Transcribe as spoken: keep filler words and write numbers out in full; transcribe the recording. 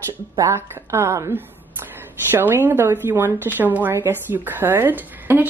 Back um, showing, though if you wanted to show more, I guess you could. And it